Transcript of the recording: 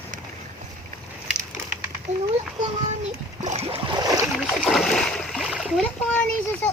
Ano, wala pa ngani. Wala pa ngani sa